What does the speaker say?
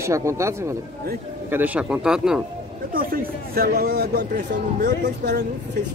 Deixar contato, seu Valeu? Quer deixar contato, não? Eu tô sem celular, eu dou a impressão no meu, eu tô esperando, não sei se.